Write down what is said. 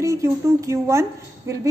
Q2, Q1 will be.